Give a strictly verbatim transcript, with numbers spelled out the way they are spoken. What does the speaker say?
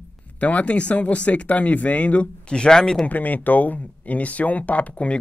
Então, atenção você que está me vendo, que já me cumprimentou, iniciou um papo comigo.